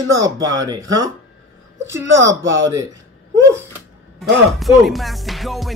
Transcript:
You know about it, huh? What you know about it? Woo. 40 miles to go.